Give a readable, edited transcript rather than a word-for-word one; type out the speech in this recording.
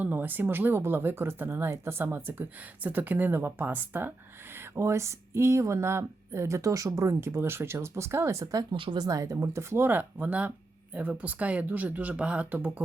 Носі, можливо, була використана навіть та сама цитокінинова паста. Ось, і вона для того, щоб бруньки були швидше розпускалися, так, тому що ви знаєте, мультифлора, вона випускає дуже-дуже багато бокових.